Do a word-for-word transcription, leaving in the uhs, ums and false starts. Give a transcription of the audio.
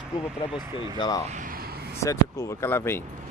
Curva pra vocês, olha lá, ó. Sete curvas que ela vem.